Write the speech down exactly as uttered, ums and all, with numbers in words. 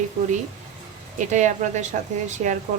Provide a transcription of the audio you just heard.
করি, এটাই আপনাদের সাথে শেয়ার।